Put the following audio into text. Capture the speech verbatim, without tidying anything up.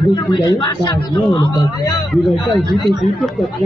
Thi đấu tại lễ hội lục bạch. Vì vậy các đồng chí tiêu chí tiếp cận.